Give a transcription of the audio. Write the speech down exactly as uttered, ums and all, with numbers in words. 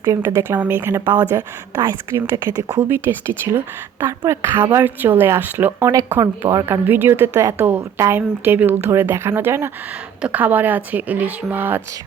আইসক্রিমটা দেখলাম আমি এখানে পাওয়া যায়, তো আইসক্রিমটা খেতে খুবই টেস্টি ছিল। তারপরে খাবার চলে আসলো অনেকক্ষণ পর, কারণ ভিডিওতে তো এত টাইম টেবিল ধরে দেখানো যায় না। তো খাবারে আছে ইলিশ মাছ।